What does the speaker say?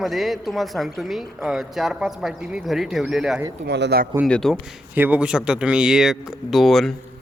मध्ये तुम्हाला सांगतो मी, 4-5 पाटी मी घरी ठेवलेले आहे, तुम्हाला दाखवून देतो. हे बघू शकता तुम्ही, 1, 2.